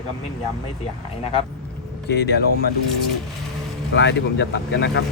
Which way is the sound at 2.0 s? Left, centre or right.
Left.